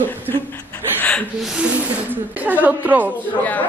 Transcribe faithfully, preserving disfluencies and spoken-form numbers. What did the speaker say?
We zijn zo trots. Ja.